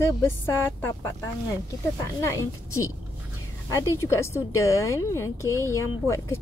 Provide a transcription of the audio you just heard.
Sebesar tapak tangan. Kita tak nak yang kecil. Ada juga student, okay, yang buat kecil.